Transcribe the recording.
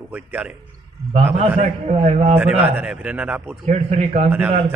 હોય ત્યારે ભામાશા કહેવાય એવા આપણા ધન્યવાદ અને અભિનંદન આપું છું. શેઠ શ્રી કાંતિલાલ.